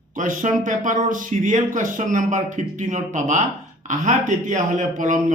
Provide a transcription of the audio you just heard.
Question পেপাৰৰ serial question number 15ত পাবা। আহা তেতিয়াহ'লে পলম।